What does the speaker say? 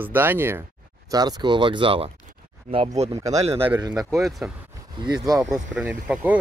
Здание Царского вокзала. На обводном канале, на набережной находится. Есть два вопроса, которые меня беспокоят.